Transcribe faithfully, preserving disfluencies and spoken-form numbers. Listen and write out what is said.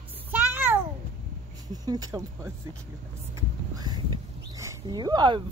So. Come on, Ziggy, let's go. You are.